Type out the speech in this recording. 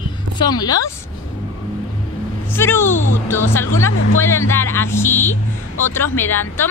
Son los frutos. Algunos me pueden dar ají, otros me dan tomate.